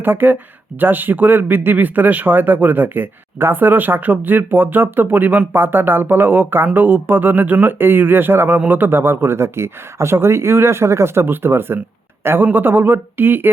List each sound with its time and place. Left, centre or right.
0.0 s speech: right
8.4 s speech: right